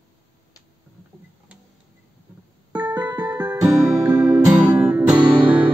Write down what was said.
(no speech)